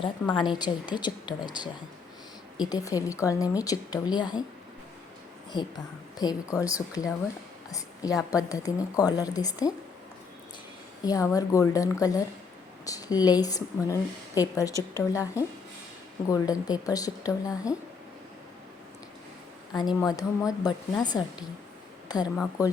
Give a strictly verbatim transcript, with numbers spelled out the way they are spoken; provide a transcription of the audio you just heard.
मानेच्या इथे चिकटवायची आहे. इथे फेविकॉलने मी चिकटवली आहे. हे पहा, फेविकॉल सुकल्यावर या पद्धतीने कॉलर दिसते. यावर गोल्डन कलर लेस म्हणून पेपर चिकटवला आहे, गोल्डन पेपर चिकटवला आहे आणि मधोमध बटनासाठी थर्माकोल.